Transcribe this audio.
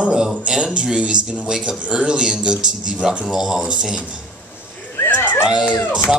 Andrew is going to wake up early and go to the Rock and Roll Hall of Fame. I